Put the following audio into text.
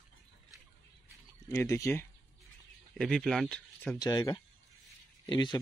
ये देखिए, ये भी प्लांट सब जाएगा, ये भी सब।